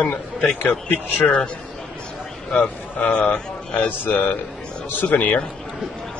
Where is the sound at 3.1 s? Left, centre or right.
Left.